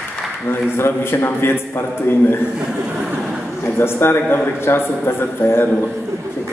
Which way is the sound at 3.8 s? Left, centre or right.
Left.